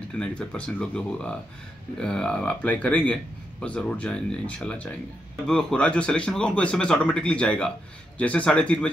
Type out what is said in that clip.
95% लोग जो अप्लाई करेंगे वो ज़रूर जाएंगे, इंशाल्लाह जाएंगे। अब पूरा जो सिलेक्शन होगा उनको SMS automatically जाएगा। जैसे 3:30 बजे।